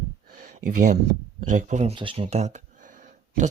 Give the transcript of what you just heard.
I wiem, że jak powiem coś nie tak, to